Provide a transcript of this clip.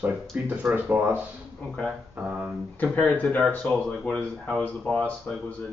So I beat the first boss. Okay. Compared to Dark Souls, like how is the boss? Like, was it